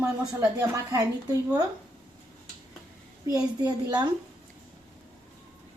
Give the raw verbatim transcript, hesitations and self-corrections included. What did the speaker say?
মশলা দিয়ে মাখায় নিতে হইব। পেঁয়াজ দিয়ে দিলাম।